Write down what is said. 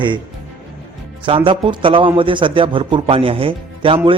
आहे. चांदापूर तलावामध्ये सध्या भरपूर पाणी आहे, त्यामुळे.